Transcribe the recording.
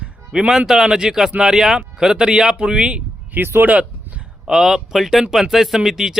विमानतळानजीक असणाऱ्या, खरं तर यापूर्वी ही सोडत फलटण पंचायत समितीच्या.